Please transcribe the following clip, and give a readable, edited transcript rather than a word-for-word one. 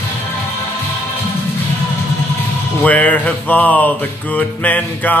Where have all the good men gone?